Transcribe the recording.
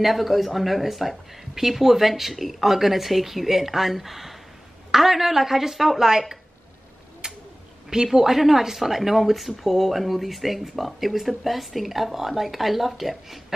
Never goes unnoticed. Like, people eventually are gonna take you in. And I don't know, like, I just felt like people, I don't know, I just felt like no one would support and all these things, but it was the best thing ever. Like, I loved it.